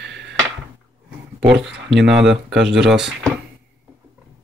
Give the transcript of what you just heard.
Порт не надо каждый раз.